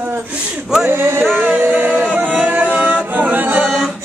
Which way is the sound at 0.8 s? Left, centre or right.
Right.